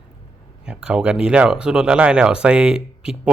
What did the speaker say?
ครับ เข้ากันดีแล้ว ชูรสละลายแล้ว ใส่พริกป่